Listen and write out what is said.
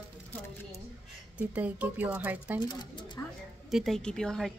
Did I give you a hard time? Huh? Did I give you a hard